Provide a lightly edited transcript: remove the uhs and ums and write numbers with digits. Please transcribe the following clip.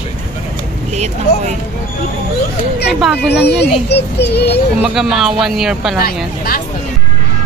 Liit ng boy. Ay, bago lang yan eh. Kumbaga mga 1 year pa lang yan.